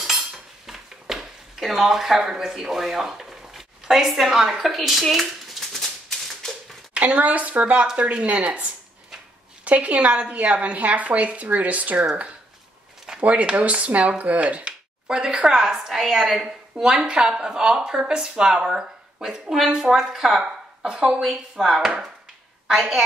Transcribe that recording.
Get them all covered with the oil. Place them on a cookie sheet and roast for about 30 minutes, taking them out of the oven halfway through to stir. Boy, did those smell good. For the crust, I added 1 cup of all-purpose flour with 1/4 cup of whole wheat flour. I